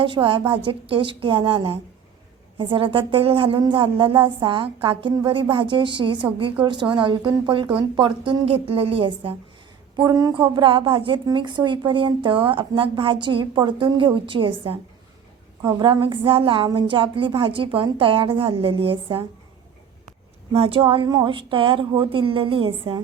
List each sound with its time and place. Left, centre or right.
0.0 s a woman's voice: right
20.5 s a woman's voice: right